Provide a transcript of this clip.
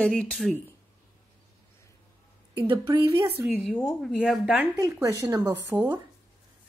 Cherry tree. In the previous video, we have done till question number 4.